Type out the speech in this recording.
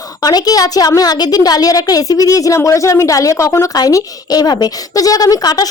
অনেকেই আছে, আমি আগের দিন ডালিয়ার একটা রেসিপি দিয়েছিলাম, বলেছিলাম আমি ডালিয়া কখনো খাইনি এইভাবে। তো যাই হোক, আমি কাটা।